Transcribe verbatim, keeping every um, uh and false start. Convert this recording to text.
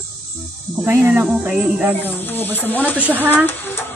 Kupahin na lang okay, igagaw. Oh, basta mo na to siya ha.